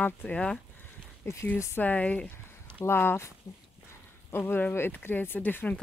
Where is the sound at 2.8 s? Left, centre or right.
Left.